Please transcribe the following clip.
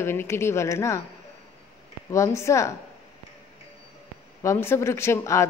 వినికిడి వలన వంశవృక్షం.